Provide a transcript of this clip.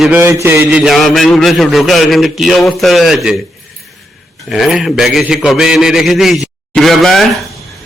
রয়েছে, এই যে জামা প্যান্টগুলো সব ঢোকা, ওখানে কি অবস্থা হয়ে আছে? হ্যাঁ, ব্যাগে সে কবে এনে রেখে দিয়েছে। কি ব্যাপার?